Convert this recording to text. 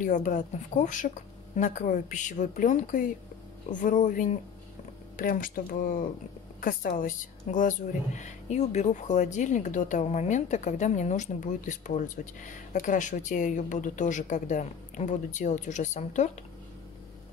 Обратно в ковшик, накрою пищевой пленкой вровень, прям чтобы касалось глазури, и уберу в холодильник до того момента, когда мне нужно будет использовать. Окрашивать я ее буду тоже, когда буду делать уже сам торт.